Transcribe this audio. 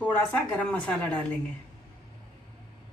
थोड़ा सा गरम मसाला डालेंगे।